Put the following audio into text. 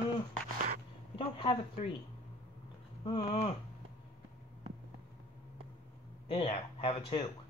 We don't have a 3. You know, have a 2.